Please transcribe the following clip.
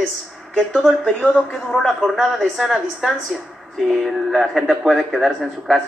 Que en todo el periodo que duró la jornada de sana distancia. Si la gente puede quedarse en su casa.